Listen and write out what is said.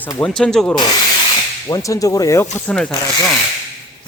그래서 원천적으로 에어 커튼을 달아서.